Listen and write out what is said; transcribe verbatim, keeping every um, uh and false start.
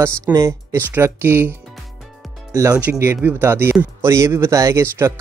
Musk ने इस truck की लॉन्चिंग डेट भी बता दी है और ये भी बताया कि इस ट्रक।